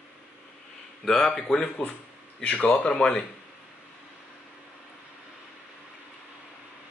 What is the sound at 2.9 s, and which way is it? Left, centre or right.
Speech, centre.